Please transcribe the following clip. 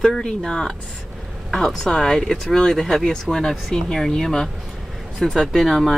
30 knots outside. It's really the heaviest wind I've seen here in Yuma since I've been on my